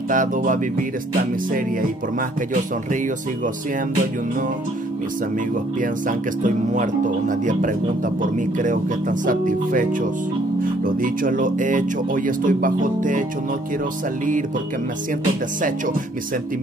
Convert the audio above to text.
A vivir esta miseria y por más que yo sonrío sigo siendo, you know. Mis amigos piensan que estoy muerto, nadie pregunta por mí, creo que están satisfechos. Lo dicho, lo hecho, hoy estoy bajo techo, no quiero salir porque me siento deshecho. Mis sentimientos.